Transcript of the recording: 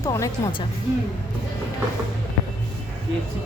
তো অনেক মজা।